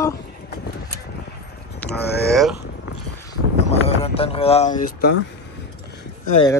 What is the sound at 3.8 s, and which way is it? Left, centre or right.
Speech, left.